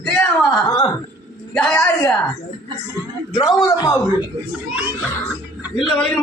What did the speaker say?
கல்யாணமா? யாருங்க? திரௌபதம்மாவுக்கு. இல்ல வலிக்கணும்.